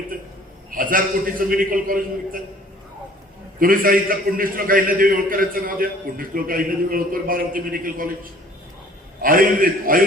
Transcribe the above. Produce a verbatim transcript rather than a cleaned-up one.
हजार कोटीचं medical college मिळतं. तुम्ही सांगितलं पुण्यश्लोक अहिल्यादेवी होळकर यांचं नाव द्या, पुण्यश्लोक अहिल्यादेवी होळकर बारामती मेडिकल कॉलेज. आयुर्वेद आयुर्वेद.